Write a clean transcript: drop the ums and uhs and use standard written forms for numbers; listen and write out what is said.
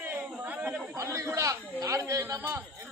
మళ్ళీ కూడా దానికి అయిందమ్మా.